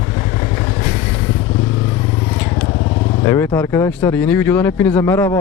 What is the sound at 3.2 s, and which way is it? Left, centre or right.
Speech, centre.